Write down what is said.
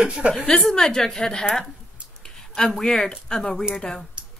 This is my Jughead hat. I'm weird. I'm a weirdo.